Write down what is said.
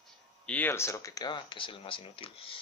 Y el 0 que queda, que es el más inútil.